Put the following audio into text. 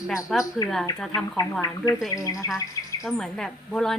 แบบว่าเผื่อจะทำของหวานด้วยตัวเองนะคะ ก็เหมือนแบบบัวลอย